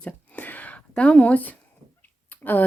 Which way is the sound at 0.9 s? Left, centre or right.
Left.